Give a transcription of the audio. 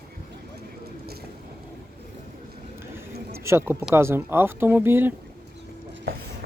Спочатку показуємо автомобіль.